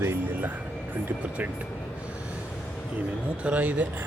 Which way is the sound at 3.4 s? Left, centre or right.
Centre.